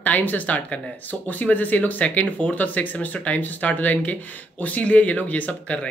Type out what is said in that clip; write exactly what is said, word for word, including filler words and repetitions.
Time से start करना है। सो, उसी वजह से ये लोग सेकंड, फोर्थ और six semester time से स्टार्ट हो जाए इनके, उसी लिए ये लोग ये सब कर रहे हैं।